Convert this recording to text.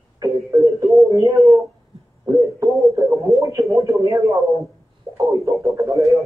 Que le tuvo miedo, le tuvo pero mucho, mucho miedo a don Coito, porque no le dieron.